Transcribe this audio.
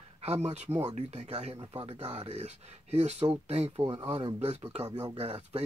How much more do you think our Heavenly Father God is? He is so thankful and honored and blessed because of your guys' faith.